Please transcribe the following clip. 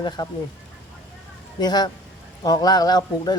นะครับ นี่ ครับ ออกรากแล้วเอาปลูกได้